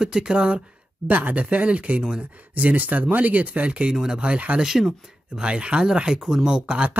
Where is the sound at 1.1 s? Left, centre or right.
Right.